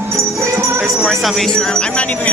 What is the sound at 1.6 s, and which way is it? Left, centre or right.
Speech, centre.